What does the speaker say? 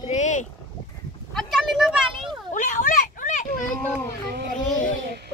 Three. Ag kami babali. Uli, uli, uli. Three.